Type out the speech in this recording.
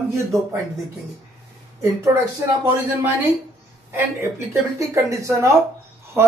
ये दो पॉइंट देखेंगे, introduction of horizon mining and applicability condition of.